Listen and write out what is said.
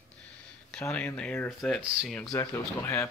Kind of in the air if that's exactly what's going to happen.